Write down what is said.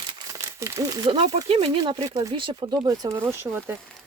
Навпаки, мені, наприклад, більше подобається вирощувати.